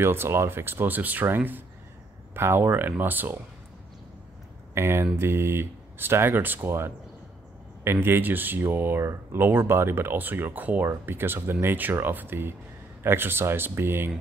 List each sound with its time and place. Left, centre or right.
0.0 s speech: right
4.7 s speech: right